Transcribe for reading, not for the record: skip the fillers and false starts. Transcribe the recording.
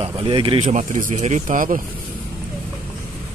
Ali é a Igreja Matriz de Reriutaba.